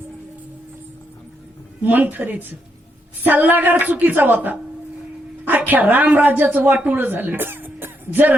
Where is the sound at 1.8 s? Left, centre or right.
Right.